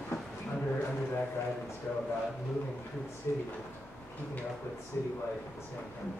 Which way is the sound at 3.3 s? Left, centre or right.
Left.